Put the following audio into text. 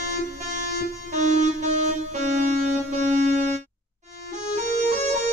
(no speech)